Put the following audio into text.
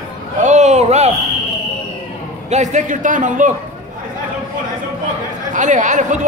Oh, ref. Guys, take your time and look. علي علي خد.